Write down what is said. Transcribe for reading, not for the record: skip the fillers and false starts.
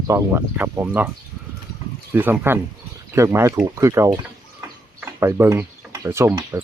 ต่องวดครับผมเนาะ ที่สำคัญเครื่องหมายถูกคือเก่า ไปเบิงไปส้มไป